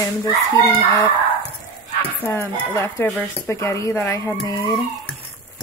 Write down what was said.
I'm just heating up some leftover spaghetti that I had made.